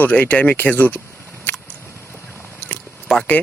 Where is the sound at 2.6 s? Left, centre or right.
Centre.